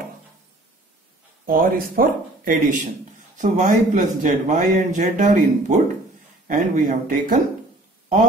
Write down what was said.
OR is for addition. So Y plus Z, Y and Z are input, and we have taken OR.